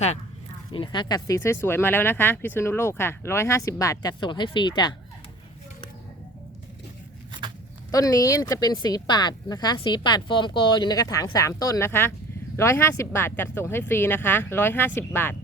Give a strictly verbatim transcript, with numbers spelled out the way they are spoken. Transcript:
ค่ะ นี่นะคะ กัดสีสวยๆมาแล้วนะคะ พิษณุโลกค่ะร้อยห้าสิบบาทจัดส่งให้ฟรีจ้ะ ต้นนี้จะเป็นสีปาดนะคะ สีปาดฟอร์มกออยู่ในกระถางสามต้นนะคะร้อยห้าสิบบาทจัดส่งให้ฟรีนะคะร้อยห้าสิบบาท